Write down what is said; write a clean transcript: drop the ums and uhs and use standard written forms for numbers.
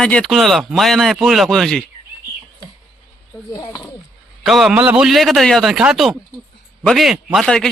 नाही देत कुणाला, माया नाही पुरीला कुणाची. तुझी आहे की. कवा मला बोलली का तरी? आता खातो बघे म्हातारी कशी.